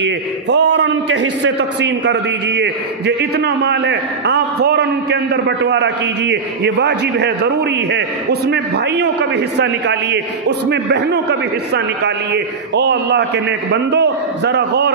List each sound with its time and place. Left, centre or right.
0.0 s a man's voice: right